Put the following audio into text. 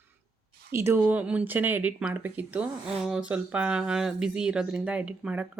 ಇದು ಮುಂಚೆನೇ ಎಡಿಟ್ ಮಾಡಬೇಕಿತ್ತು, ಸ್ವಲ್ಪ ಬ್ಯುಸಿ ಇರೋದ್ರಿಂದ ಎಡಿಟ್ ಮಾಡೋಕ್ಕೆ.